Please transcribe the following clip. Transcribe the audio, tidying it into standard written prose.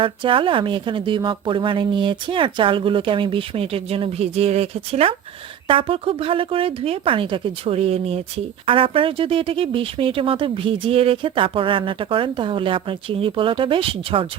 চাল আমি এখানে 2 মগ পরিমাণে নিয়েছি, আর চালগুলোকে আমি 20 মিনিটের জন্য ভিজিয়ে রেখেছিলাম। তারপর খুব ভালো করে ধুয়ে পানিটাকে ঝরিয়ে নিয়েছি। আর আপনারা যদি এটাকে 20 মিনিটের মতো ভিজিয়ে রেখে তারপর রান্নাটা করেন তাহলে আপনার চিংড়ি পোলাওটা বেশ ঝরঝরে।